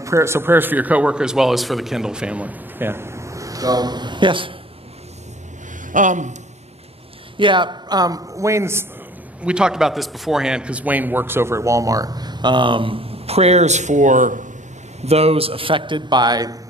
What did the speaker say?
So prayers for your coworker as well as for the Kendall family. Yeah. Yes. Wayne's, we talked about this beforehand because Wayne works over at Walmart. Prayers for those affected by